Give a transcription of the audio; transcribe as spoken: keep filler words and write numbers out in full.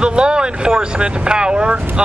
The law enforcement power.